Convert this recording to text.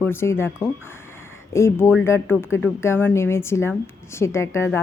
করছে। দেখো, এই বোল্ডার টপকে টপকে আমরা নেমেছিলাম, সেটা একটা।